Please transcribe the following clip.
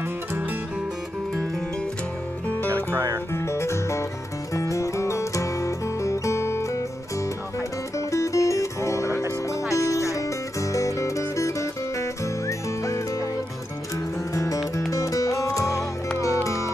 Got a crier. Oh, Heidi's crying. She's bawling her eyes. Heidi's crying.